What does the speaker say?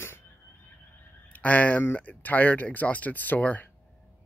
I am tired, exhausted, sore.